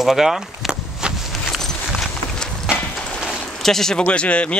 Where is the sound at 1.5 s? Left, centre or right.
Centre.